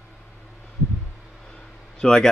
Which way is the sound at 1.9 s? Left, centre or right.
Centre.